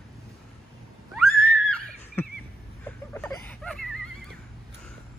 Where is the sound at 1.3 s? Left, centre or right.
Centre.